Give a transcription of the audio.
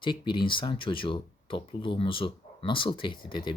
Tek bir insan çocuğu topluluğumuzu nasıl tehdit edebilir?